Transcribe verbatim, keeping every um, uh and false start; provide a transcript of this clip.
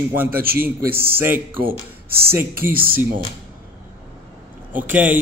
Cinquantacinque secco, secchissimo, ok?